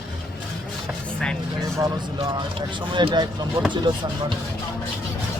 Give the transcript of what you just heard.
ভালো ছিল, আর একসময় এটা এক নম্বর ছিল সেন্ট মার্টিন।